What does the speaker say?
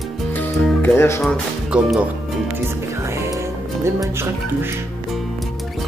Kleiderschrank kommt noch in diese Ecke rein, in meinen Schreibtisch.